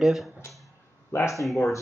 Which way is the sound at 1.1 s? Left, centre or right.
Left.